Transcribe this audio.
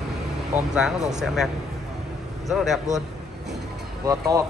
Form dáng của dòng xe Mẹc rất là đẹp luôn, vừa to.